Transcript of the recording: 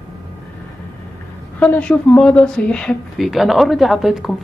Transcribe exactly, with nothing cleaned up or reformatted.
خلينا نشوف ماذا سيحب فيك. أنا already أعطيتكم.